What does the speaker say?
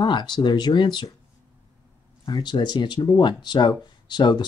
5. So there's your answer. All right, so that's the answer number 1. So the